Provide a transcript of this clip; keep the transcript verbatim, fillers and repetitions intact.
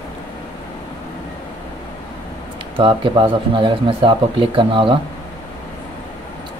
तो आपके पास ऑप्शन आ जाएगा, इसमें से आपको क्लिक करना होगा।